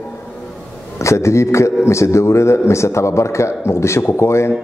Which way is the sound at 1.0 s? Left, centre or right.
Left.